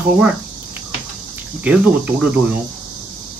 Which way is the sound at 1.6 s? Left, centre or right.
Centre.